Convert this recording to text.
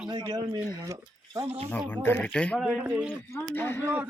9 ঘন্টা হেঁটে।